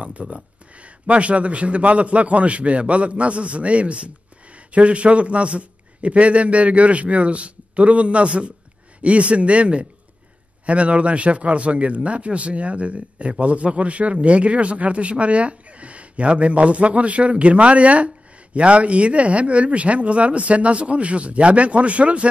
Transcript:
Lokantada. Başladım şimdi balıkla konuşmaya. Balık nasılsın, iyi misin? Çocuk çoluk nasıl? Epeyden beri görüşmüyoruz. Durumun nasıl? İyisin değil mi? Hemen oradan şef garson geldi. Ne yapıyorsun ya dedi. Balıkla konuşuyorum. Niye giriyorsun kardeşim araya? Ya ben balıkla konuşuyorum. Girme araya. Ya iyi de hem ölmüş hem kızarmış, sen nasıl konuşuyorsun? Ya ben konuşuyorum, sen.